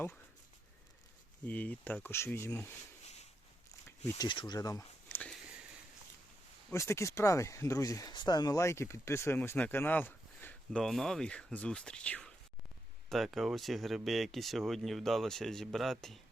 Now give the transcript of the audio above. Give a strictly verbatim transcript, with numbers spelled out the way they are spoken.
Її також візьму. Відчищу вже вдома. Ось такі справи, друзі. Ставимо лайки, підписуємось на канал. До нових зустрічей. Так, а ось і гриби, які сьогодні вдалося зібрати.